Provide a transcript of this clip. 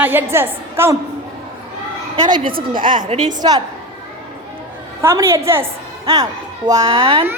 Edges count. நேராக இப்படி வச்சுக்கோங்க. Ready, start. How many edges? One.